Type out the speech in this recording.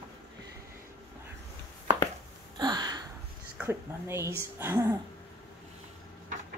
Just click my knees.